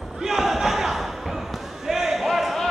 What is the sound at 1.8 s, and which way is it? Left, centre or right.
Basketball bounce, centre.